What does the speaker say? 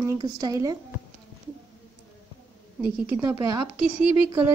Unique style है। देखिए कितना प्यारा, आप किसी भी कलर।